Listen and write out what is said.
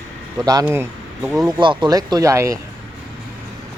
ตัวดันลูกรอกตัวเล็กตัวใหญ่